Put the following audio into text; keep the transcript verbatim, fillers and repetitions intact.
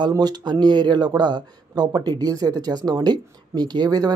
Almost అన్ని ఏరియాలో కూడా ప్రాపర్టీ డీల్స్ అయితే చేస్తున్నామండి. మీకు ఏ విధమైన